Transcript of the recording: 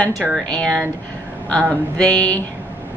Center, and they